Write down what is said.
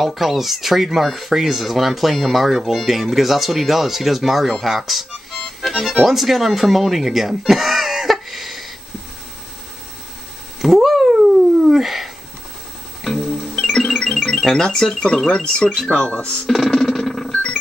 raocoW's trademark phrases when I'm playing a Mario World game, because that's what he does. He does Mario hacks. Once again, I'm promoting again. Woo! And that's it for the Red Switch Palace.